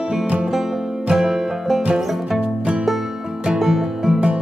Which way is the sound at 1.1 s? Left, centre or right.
Centre.